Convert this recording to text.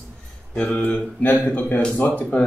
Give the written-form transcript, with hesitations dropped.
Ir netgi tokia egzotika.